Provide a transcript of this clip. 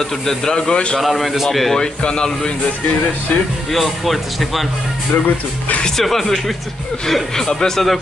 Alături de Dragoș, canalul meu în descriere. Boy, canalul lui în descriere și eu, forță, Ștefan. Drăguțu. Ștefan Drăguțu. Abia s-a dat.